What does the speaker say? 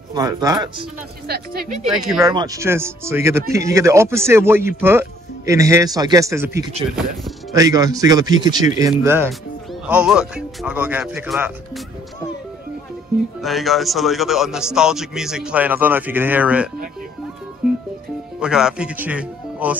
Like that. Thank you very much. Cheers. So you get the opposite of what you put in here. So I guess there's a Pikachu in here. There you go. So you got the Pikachu in there. Oh look, I gotta get a pic of that. There you go. So look, you got the nostalgic music playing. I don't know if you can hear it. Look at that Pikachu. Awesome.